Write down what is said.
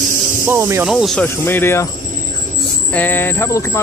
Follow me on all the social media and have a look at my